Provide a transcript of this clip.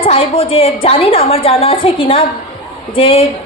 চাইবো যে, জানি না আমার জানা আছে কিনা, যে।